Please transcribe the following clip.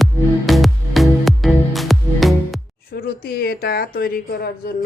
শুরুতেই এটা তৈরি করার জন্য।